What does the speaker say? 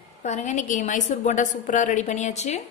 பாருங்க, இன்னைக்கு மைசூர் போண்டா சூப்பராக ரெடி பண்ணியாச்சு.